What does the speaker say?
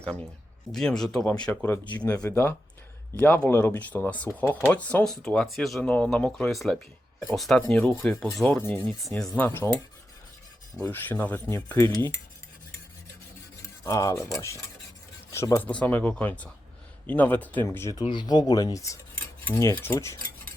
Kamienie. Wiem, że to Wam się akurat dziwne wyda. Ja wolę robić to na sucho, choć są sytuacje, że no, na mokro jest lepiej. Ostatnie ruchy pozornie nic nie znaczą, bo już się nawet nie pyli. Ale właśnie, trzeba do samego końca. I nawet tym, gdzie tu już w ogóle nic nie czuć.